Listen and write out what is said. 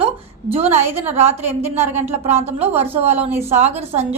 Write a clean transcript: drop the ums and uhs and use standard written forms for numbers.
June 5న రాత్రి 8:30 గంటల ప్రాంతంలో వర్సోవాలోని సాగర్ సంజు.